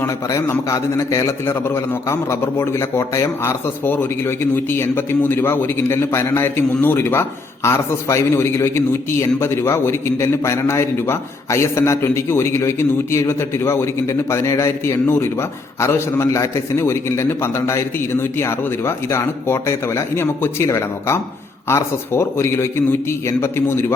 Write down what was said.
പറയാം. നമുക്ക് ആദ്യം തന്നെ കേരളത്തിലെ റബ്ബർ വില നോക്കാം. റബ്ബർ ബോർഡ് വില കോട്ടയം RSS 4 ഒരു കിലോയ്ക്ക് 183 രൂപ, ഒരു കിൻഡലിന് 18,300 രൂപ. RSS 5-ന് ഒരു കിലോയ്ക്ക് 180 രൂപ, ഒരു കിൻഡലിന് 18,000 രൂപ. ISNR 20-ക്ക് ഒരു കിലോയ്ക്ക് 178 രൂപ, ഒരു കിൻഡലിന് 17,800 രൂപ. 60% ലാറ്റക്സിന് ഒരു കിൻഡലിന് 12,260 രൂപ. ഇതാണ് കോട്ടയത്തെ വില. ഇനി നമുക്ക് കൊച്ചിയിലെ വില നോക്കാം. RSS 4 ഒരു കിലോയ്ക്ക് 183 രൂപ.